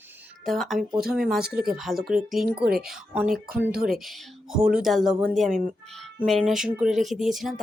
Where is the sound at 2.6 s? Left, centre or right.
Right.